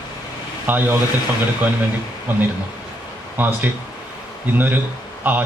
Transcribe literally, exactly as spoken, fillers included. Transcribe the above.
ആ യോഗത്തിൽ പങ്കെടുക്കുവാൻ വേണ്ടി വന്നിരുന്നു. മാസ്റ്റർ ഇന്നൊരു.